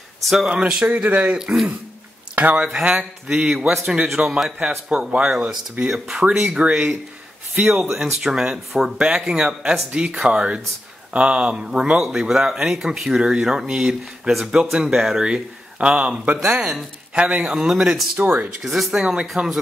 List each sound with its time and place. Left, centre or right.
0.2 s speech: centre
0.5 s speech: centre
1.3 s speech: centre
2.3 s speech: right
2.6 s speech: centre
4.2 s speech: right
7.9 s speech: centre
15.2 s speech: centre
16.3 s speech: centre
17.1 s speech: right
18.2 s speech: right
18.6 s speech: centre